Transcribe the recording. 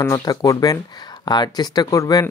করবেন। আর চেষ্টা করবেন।